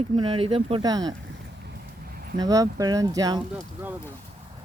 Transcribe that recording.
முன்னாடி தான் போட்டாங்க நவாப் பழம் ஜாம்.